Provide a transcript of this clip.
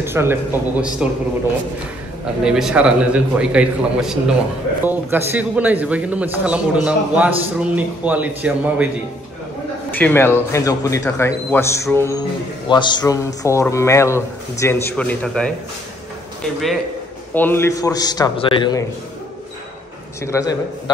Left गावबा गाव स्ट'रफोरबो दङ। आरो नैबे सारानो जोंखौहाय गाइड खालामगासिनो दङ। गासैखौबो नायजोब्बाय, खिन्थु मोनसे खालामबावदों ना, वाशरुमनि कुवालिटिया माबायदि। फिमेल हिन्जावफोरनि थाखाय washroom, washroom for मेल जेन्ट्सफोरनि थाखाय। नैबे अनलि फर स्टाफ जाहैदों, नै सिग्रा जाहैबाय।